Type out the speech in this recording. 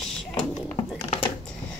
I need the.